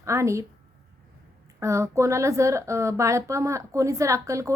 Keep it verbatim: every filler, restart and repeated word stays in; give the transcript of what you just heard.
आणि कोणाला जर बाळप्पा मा कोणी जर अक्कलकोट.